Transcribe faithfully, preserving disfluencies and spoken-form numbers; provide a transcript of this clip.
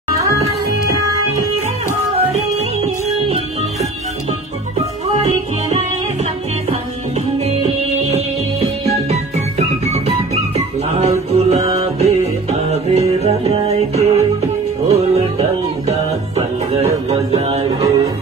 लाल गुलाबी आवे रंगाए के, ढोल डंका संग बजाए के।